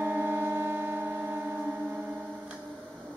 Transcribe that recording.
(no speech)